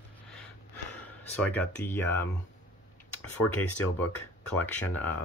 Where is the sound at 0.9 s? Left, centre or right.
Centre.